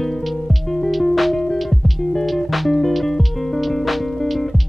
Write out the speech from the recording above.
(no speech)